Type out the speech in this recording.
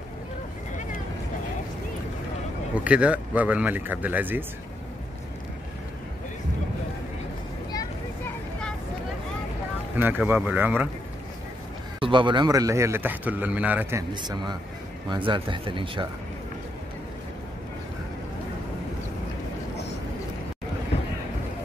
وكده باب الملك عبد العزيز. هناك باب العمرة، باب العمرة اللي هي اللي تحته المنارتين، لسه ما زال تحت الإنشاء.